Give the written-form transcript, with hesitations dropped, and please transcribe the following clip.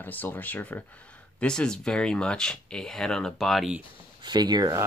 A Silversurfer. This is very much a head on a body figure.